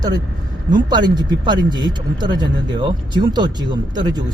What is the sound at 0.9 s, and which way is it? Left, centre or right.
Speech, centre.